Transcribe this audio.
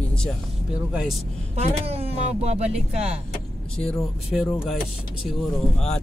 Probinsya. Pero guys, Parang mababalik ka. Pero guys, siguro.